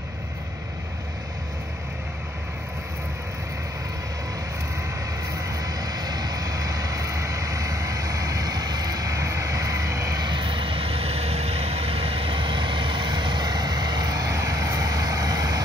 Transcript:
(no speech)